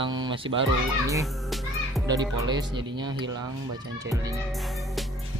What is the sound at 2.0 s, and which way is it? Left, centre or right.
Music, centre.